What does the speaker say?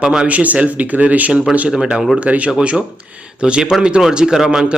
આપવામાં આવી છે. સેલ્ફ ડિક્લેરેશન પણ છે, તમે ડાઉનલોડ કરી શકો છો. તો જે પણ મિત્રો અરજી કરવા માંગતા